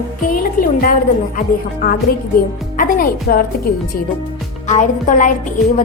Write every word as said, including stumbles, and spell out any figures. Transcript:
കേരളത്തിൽ ഉണ്ടാവരുതെന്ന് അദ്ദേഹം ആഗ്രഹിക്കുകയും അതിനായി പ്രവർത്തിക്കുകയും ചെയ്തു. ആയിരത്തി തൊള്ളായിരത്തി എഴുപത്.